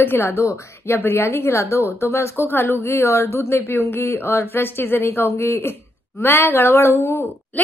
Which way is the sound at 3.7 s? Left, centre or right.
Left.